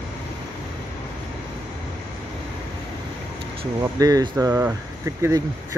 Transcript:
So up there is the ticketing.